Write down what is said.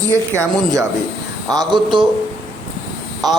গিয়ে কেমন যাবে? আগত।